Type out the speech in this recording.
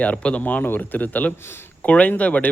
அற்புதமான ஒரு திருத்தலம். குழைந்த.